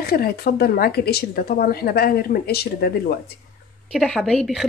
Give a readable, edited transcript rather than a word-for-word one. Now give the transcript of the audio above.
الآخر هيتفضل معاك القشر ده. طبعا إحنا بقى هنرمي القشر ده دلوقتي كده حبايبي.